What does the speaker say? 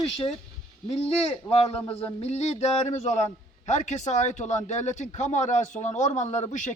Büyükşehir milli varlığımızın, milli değerimiz olan, herkese ait olan, devletin kamu arazisi olan ormanları bu şekilde.